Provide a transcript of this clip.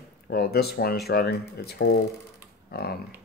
Well, this one is driving its whole